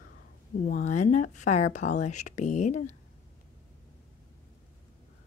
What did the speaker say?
One fire polished bead.